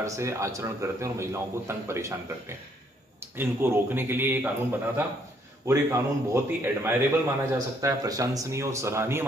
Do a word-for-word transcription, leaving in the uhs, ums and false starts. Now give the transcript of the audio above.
से आचरण करते हैं और महिलाओं को तंग परेशान करते हैं। इनको रोकने के लिए ये कानून बना था और ये कानून बहुत ही एडमायरेबल माना जा सकता है, प्रशंसनीय और सराहनीय।